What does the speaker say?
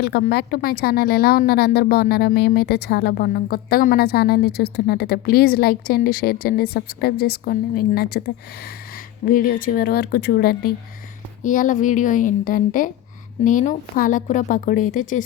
Welcome back to my channel. ఎలా ఉన్నారు? అందరు బాగున్నారా? మేమైతే చాలా బాగున్నాం. కొత్తగా మన ఛానల్ని చూస్తున్నట్టయితే ప్లీజ్ లైక్ చేయండి, షేర్ చేయండి, సబ్స్క్రైబ్ చేసుకోండి. మీకు నచ్చితే వీడియో చివరి వరకు చూడండి. ఇవాళ వీడియో ఏంటంటే నేను పాలకూర పకోడీ అయితే చేస్తున్నాను.